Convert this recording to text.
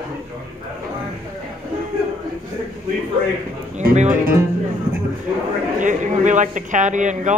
You can be like the caddy in golf.